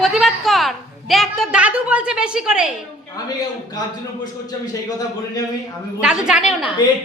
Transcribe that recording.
প্রতিবাদ কর, দেখ তোর দাদু বলছে বেশি করে। আমি কার জন্য উপোস করছি আমি সেই কথা বলিনি। আমি দাদু জানেও না। পেট।